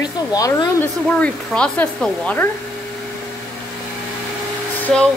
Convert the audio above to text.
Here's the water room. This is where we process the water. So